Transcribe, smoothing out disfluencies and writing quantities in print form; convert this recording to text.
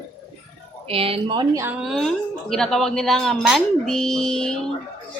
And mao ni ang ginatawag nila nga mandi.